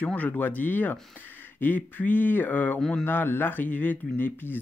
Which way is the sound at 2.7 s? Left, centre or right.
Centre.